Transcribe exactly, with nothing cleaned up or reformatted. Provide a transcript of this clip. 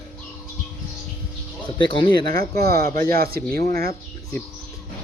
สเปคของมีดนะครับ ก็ใบยาว สิบ นิ้วนะครับ สิบ